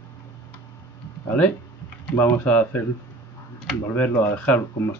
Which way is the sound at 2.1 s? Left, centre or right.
Left.